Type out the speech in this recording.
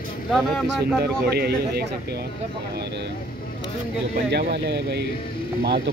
बहुत ही सुंदर घोड़े है ये, देख सकते हो आप। और जो पंजाब वाले हैं भाई, माल तो।